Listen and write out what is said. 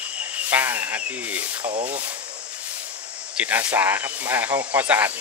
ป้าที่เขา จิตอาสาครับมาทำความสะอาด